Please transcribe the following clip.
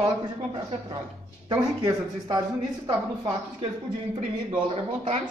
Dólar podia comprar petróleo. Então a riqueza dos Estados Unidos estava no fato de que eles podiam imprimir dólar à vontade.